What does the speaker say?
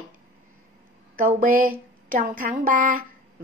Câu B, trong tháng 3.